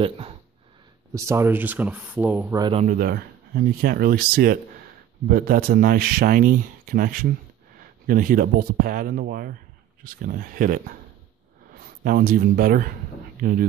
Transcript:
The solder is just going to flow right under there, and you can't really see it, but that's a nice shiny connection. I'm going to heat up both the pad and the wire. Just going to hit it. That one's even better. I'm going to do